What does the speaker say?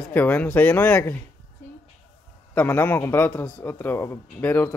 Es que bueno, se llenó ya que Sí. Te mandamos a comprar ver otras.